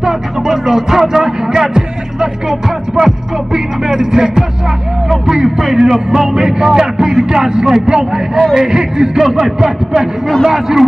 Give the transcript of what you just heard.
Stop, 'cause I'm running on time now. Got 10 seconds left, go pass the rock. Go be the man to take that shot. Don't be afraid of the moment. Gotta be the guys just like Roman. And hit these girls like back to back. Realize you the